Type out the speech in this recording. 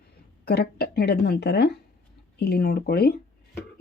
Correct ಹಿಡಿದ ನಂತರ ಇಲ್ಲಿ ನೋಡ್ಕೊಳ್ಳಿ.